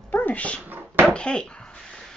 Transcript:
Burnish. Okay.